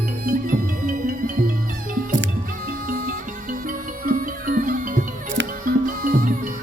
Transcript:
(no speech)